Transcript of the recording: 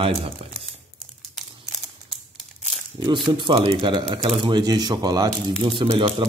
Rapaz. Eu sempre falei, cara, aquelas moedinhas de chocolate deviam ser melhor trabalhadas.